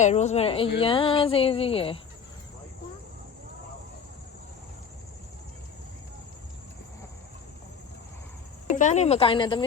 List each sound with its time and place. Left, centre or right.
0.0 s speech: left
0.8 s a sound: centre
8.6 s speech: left